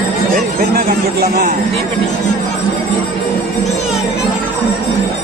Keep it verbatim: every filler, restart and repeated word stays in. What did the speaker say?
பெரிய பெருமை காமிச்சு விடலாமா?